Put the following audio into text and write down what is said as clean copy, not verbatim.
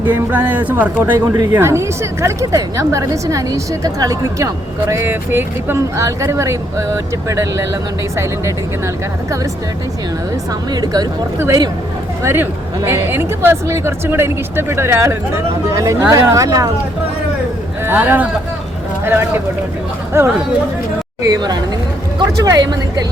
Game plan ഏകദേശം workout ആയിക്കൊണ്ടിരിക്കുകയാണ്. അനീഷ് കളിക്കട്ടെ. ഞാൻ പറഞ്ഞ അനീഷൊക്കെ കളിക്കണം. കുറേ ഫേക്ക് ഇപ്പം ആൾക്കാർ പറയും ഒറ്റപ്പെടലല്ലെന്നുണ്ടെങ്കിൽ സൈലന്റ് ആയിട്ട് ഇരിക്കുന്ന ആൾക്കാർ, അതൊക്കെ അവർ സ്ട്രാറ്റജിയാണ്. അതൊരു സമയം എടുക്കും, അവർ പുറത്ത് വരും വരും. എനിക്ക് പേഴ്സണലി കുറച്ചും കൂടെ എനിക്ക് ഇഷ്ടപ്പെട്ട ഒരാളുണ്ട്. ആരാണ്? അല്ല, വണ്ടി പോട്ടെ, വണ്ടി. ഗെയിമറാണ്. നിങ്ങൾ കുറച്ചും കൂടെ കഴിയുമ്പോൾ നിങ്ങൾക്ക്.